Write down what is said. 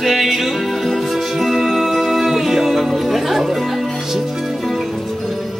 ている。もういいや、なんかやばい。